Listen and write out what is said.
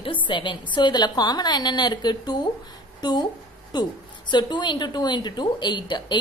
7. So இதுல காமனா என்னென்ன இருக்கு? 2 2 2. So 2 into 2 into 2 8.